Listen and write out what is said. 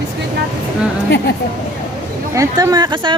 Ito mga kasama.